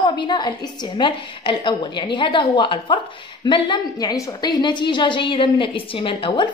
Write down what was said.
ومن الاستعمال الأول. يعني هذا هو الفرق. من لم يعني تعطيه نتيجة جيدة من الاستعمال الأول.